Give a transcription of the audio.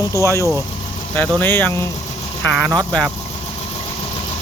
งตัวอยู่ แต่ตัวนี้ยังหาน็อตแบบ